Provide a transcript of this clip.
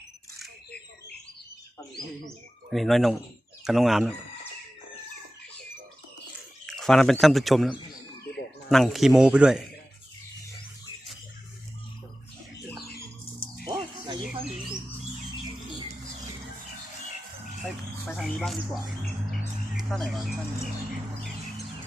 อันนี้น้อยนงกับน้องอามนะ ฟังนั้นเป็นท่านผู้ชมนะ นั่งคีโมไปด้วย โอ้ยไป ทางนี้บ้างดีกว่า ข้างไหนวะข้างนี้